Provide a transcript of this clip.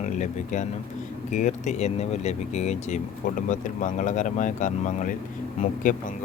ലഭിക്കാനും കീർത്തി എന്നിവ ലഭിക്കുകയും ചെയ്യും. കുടുംബത്തിൽ മംഗളകരമായ കർമ്മങ്ങളിൽ മുഖ്യ പങ്ക്.